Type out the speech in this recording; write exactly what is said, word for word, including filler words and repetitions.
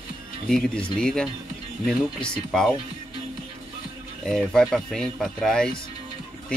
Liga e desliga, menu principal, é, vai para frente, para trás.